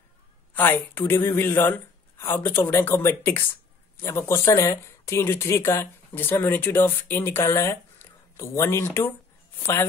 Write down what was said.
Hi, today we will learn how to solve rank of matrix. यहाँ पर question है 3 into 3 का, जिसमें magnitude of ए निकालना है। तो 1 into 5।